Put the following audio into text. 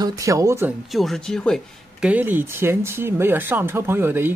调整就是机会，给你前期没有上车朋友的一。